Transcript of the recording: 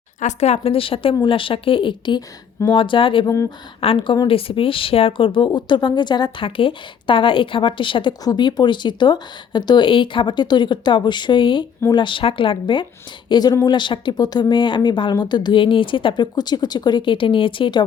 আজকে আপনাদের সাথে মূলা শাকে একটি মজার এবং uncommon recipe share করব। উত্তরবঙ্গে যারা থাকে তারা এই খাবারটির সাথে খুবই পরিচিত। তো এই খাবারটি তৈরি করতে অবশ্যই মূলা শাক লাগবে। এই জন্য মূলা শাকটি প্রথমে আমি ভালো মতো ধুয়ে নিয়েছি, তারপরে কুচি কুচি করে কেটে নিয়েছি। এটা।